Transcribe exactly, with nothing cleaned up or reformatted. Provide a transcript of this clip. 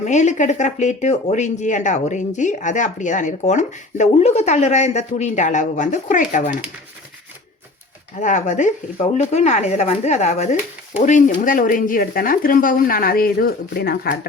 மேலுக்கு எடுக்கிற பிளேட்டு ஒரு இஞ்சி ஏண்டா ஒரு இஞ்சி, அது அப்படியே தான் இருக்கணும். இந்த உள்ளுக்கு தள்ளுற இந்த துணின்ற அளவு வந்து குறைக்க வேணும். அதாவது இப்போ உள்ளுக்கு நான் இதில் வந்து அதாவது ஒரு இஞ்சி, முதல் ஒரு இஞ்சி எடுத்தேன்னா திரும்பவும் நான் அதே இது இப்படி நான் காட்டுறேன்.